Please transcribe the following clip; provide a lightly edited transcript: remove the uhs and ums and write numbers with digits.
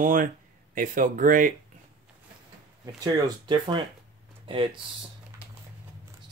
On. They felt great. Material's different. It's